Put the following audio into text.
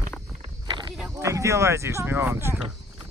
Ты где лазишь, Миланочка?